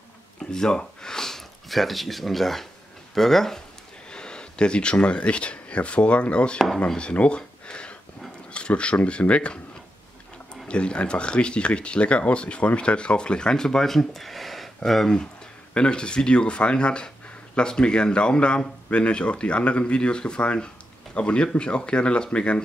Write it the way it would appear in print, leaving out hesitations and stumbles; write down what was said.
So, fertig ist unser Burger. Der sieht schon mal echt hervorragend aus. Ich mache mal ein bisschen hoch. Das flutscht schon ein bisschen weg. Der sieht einfach richtig, richtig lecker aus. Ich freue mich da jetzt drauf, gleich reinzubeißen. Wenn euch das Video gefallen hat, lasst mir gerne einen Daumen da. Wenn euch auch die anderen Videos gefallen, abonniert mich auch gerne, lasst mir gerne einen